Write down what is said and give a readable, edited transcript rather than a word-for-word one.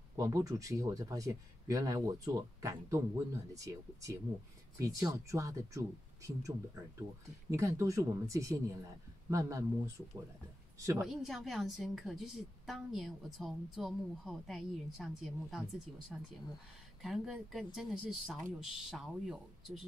广播主持以后，我才发现原来我做感动温暖的节目比较抓得住听众的耳朵。你看，都是我们这些年来慢慢摸索过来的，是吧？我印象非常深刻，就是当年我从做幕后带艺人上节目，到自己我上节目，凯伦哥跟真的是少有少有，就是。